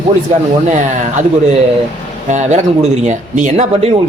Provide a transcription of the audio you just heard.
போலீஸ்காரனுக்கு உடனே அதுக்கு ஒரு விளக்கம் கொடுக்குறீங்க. நீங்கள் என்ன பண்ணுறீங்கன்னு உங்களுக்கு.